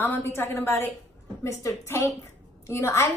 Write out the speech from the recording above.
Mama be talking about it. Mr. Tank. You know, I